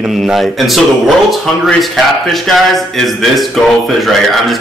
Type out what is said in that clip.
Them tonight. And so the world's hungriest catfish, guys, is this goldfish right here. I'm just